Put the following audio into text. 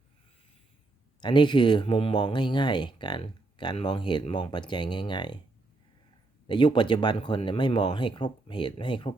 อันนี้คือมุมมองง่ายๆ การมองเหตุมองปัจจัยง่ายๆ ในยุคปัจจุบันคนไม่มองให้ครบเหตุไม่ให้ครบ